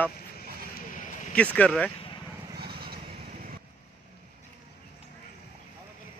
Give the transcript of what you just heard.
आप किस कर रहा है?